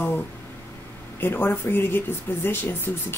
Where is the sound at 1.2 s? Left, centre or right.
Left.